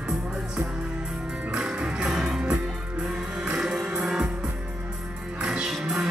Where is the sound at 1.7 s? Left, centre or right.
Centre.